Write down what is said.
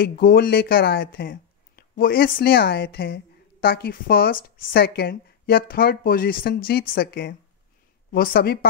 एक गोल लेकर आए थे। वो इसलिए आए थे ताकि फर्स्ट, सेकंड या थर्ड पोजीशन जीत सकें। वो सभी।